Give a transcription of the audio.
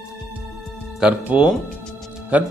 கற்போம்.